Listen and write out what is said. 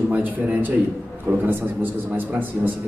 Mais diferente aí, colocando essas músicas mais pra cima, assim.